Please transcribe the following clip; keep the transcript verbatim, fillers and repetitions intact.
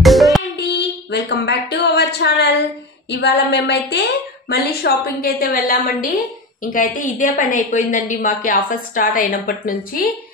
అండి, welcome back to our channel. ఇవాళ మేమైతే మళ్ళీ షాపింగ్కి అయితే వెళ్ళామండి. ఇంకైతే ఇదే పని అయిపోయిందండి మాకు ఆఫర్ స్టార్ట్ అయినప్పటి నుంచి.